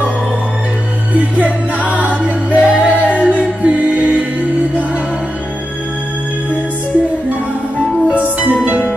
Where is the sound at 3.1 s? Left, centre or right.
Left.